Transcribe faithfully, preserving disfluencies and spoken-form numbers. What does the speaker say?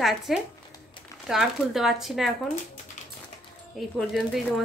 আছে, তো আর খুলতে পারছি না এখন, এই পর্যন্তই তোমার।